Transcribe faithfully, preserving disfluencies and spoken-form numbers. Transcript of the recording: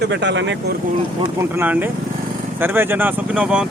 పెట్టాలని కోరుకు కోరుకుంటున్నా అండి. సర్వే జన సుఖినోభవంతు.